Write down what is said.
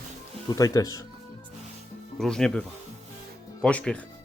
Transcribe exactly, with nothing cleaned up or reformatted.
Tutaj też. Różnie bywa. Pośpiech.